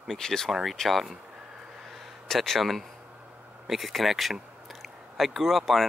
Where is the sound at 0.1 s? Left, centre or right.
Centre.